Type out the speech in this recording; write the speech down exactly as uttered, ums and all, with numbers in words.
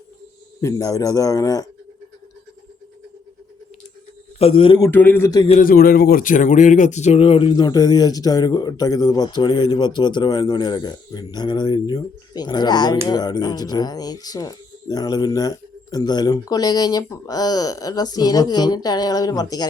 പിന്നെ അവരത് അങ്ങനെ അതുവരെ കുട്ടികൾ ഇരുന്നിട്ട് ഇങ്ങനെ ചൂടായിരുമ്പോൾ കുറച്ച് നേരം കൂടി അവർ കത്തിച്ചോണ്ട് അവിടെ ഇരുന്നോട്ടെ എന്ന് വിചാരിച്ചിട്ട് അവർ ഇട്ടാക്കി തന്നു. പത്ത് മണി കഴിഞ്ഞ് പത്ത് പത്തര പതിനൊന്ന് മണി വരെയൊക്കെ. പിന്നെ അങ്ങനെ കഴിഞ്ഞു. അങ്ങനെ കിടന്നുറങ്ങി രാവിലെ നീച്ചിട്ട് നീച്ചു. ഞങ്ങൾ പിന്നെ എന്തായാലും കുളി കഴിഞ്ഞ് ഡ്രസ്സ് ചെയ്യലൊക്കെ കഴിഞ്ഞിട്ടാണ് ഞങ്ങൾ പിന്നെ പുറത്തേക്ക്.